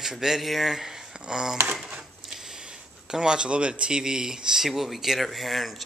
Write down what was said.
For bed here. Gonna watch a little bit of TV, see what we get over here, and